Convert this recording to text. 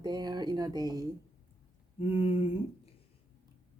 There in a day?